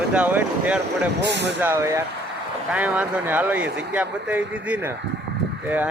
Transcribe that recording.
બધા હોય ને ફેર પડે, બહુ મજા આવે યાર. કાંઈ વાંધો નહીં, હાલો એ જગ્યા બતાવી દીધી ને કે.